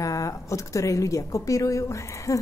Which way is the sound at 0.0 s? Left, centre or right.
Left.